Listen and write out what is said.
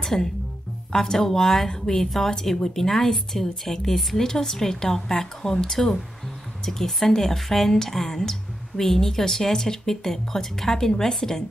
After a while, we thought it would be nice to take this little street dog back home too, to give Sunday a friend, and we negotiated with the Portakabin resident.